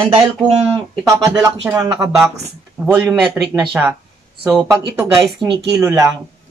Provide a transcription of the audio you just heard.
And dahil kung ipapadala ko siya ng nakabox, volumetric na siya. So, pag ito guys, kinikilo lang.